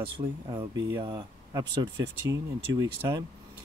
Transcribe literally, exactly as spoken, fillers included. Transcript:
Successfully. I'll be uh, episode fifteen in two weeks' time.